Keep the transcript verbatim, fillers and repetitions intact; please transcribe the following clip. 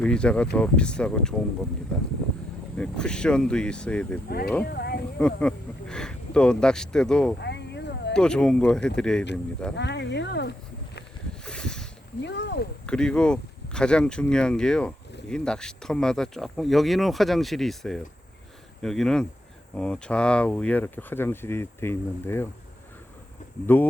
의자가 더 비싸고 좋은 겁니다. 네, 쿠션도 있어야 되고요. 또 낚싯대도 또 좋은 거 해드려야 됩니다. 그리고 가장 중요한 게요. 이 낚시터마다 조금, 여기는 화장실이 있어요. 여기는 어, 좌우에 이렇게 화장실이 돼 있는데요. 노.